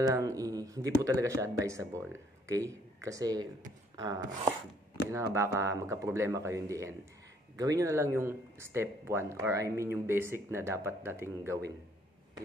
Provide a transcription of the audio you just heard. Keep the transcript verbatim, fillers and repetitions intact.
Lang, hindi po talaga siya advisable. Okay? Kasi, uh, yun na, baka magka-problema kayo in the end. Gawin nyo na lang yung step one, or I mean yung basic na dapat nating gawin.